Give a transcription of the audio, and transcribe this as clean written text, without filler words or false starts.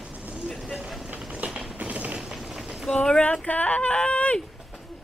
Boracay!